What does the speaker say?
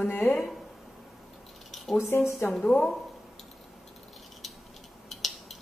면을 5cm 정도.